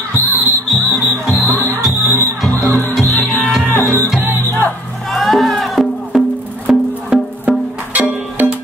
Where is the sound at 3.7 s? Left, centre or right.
Left.